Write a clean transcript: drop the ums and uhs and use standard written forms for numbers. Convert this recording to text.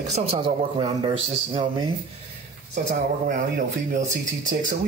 Sometimes I work around nurses, you know what I mean? Sometimes I work around, you know, female CT techs. So we